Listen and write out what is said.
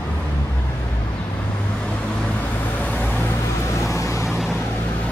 (no speech)